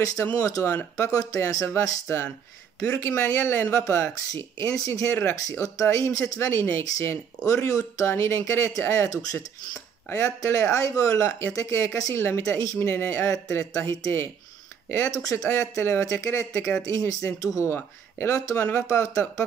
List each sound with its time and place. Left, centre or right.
0.0 s speech: left
0.7 s speech: left
1.7 s speech: left
17.7 s speech: left
18.9 s speech: left